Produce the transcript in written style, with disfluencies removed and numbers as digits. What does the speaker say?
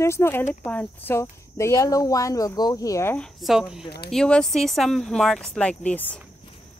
There's no elephant. So the yellow one will go here. So you will see some marks like this.